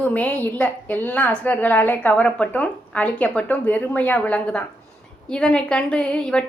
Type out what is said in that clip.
எதுவுமே இல்லை, எல்லாம் அசுரர்களாலே கவரப்பட்டும் அழிக்கப்பட்டும் வெறுமையாக விளங்குதான். இதனை கண்டு.